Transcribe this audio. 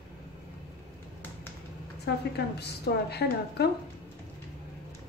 صافي كنبسطوها بحال هكا.